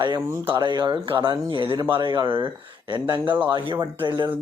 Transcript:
பயம், தடைகள், கடன், எதிர்மறைகள், எண்ணங்கள் ஆகியவற்றிலிருந்து.